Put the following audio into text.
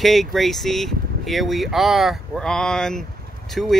Okay, Gracie, here we are. We're on two